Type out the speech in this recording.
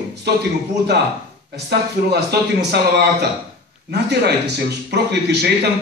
100 puta estagfirullah, 100 salavata. Natjerajte se, prokleti šejtan.